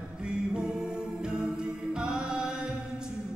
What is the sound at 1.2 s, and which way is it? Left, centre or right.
Music, centre.